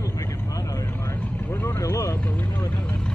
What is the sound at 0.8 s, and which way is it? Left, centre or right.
Vehicle, left.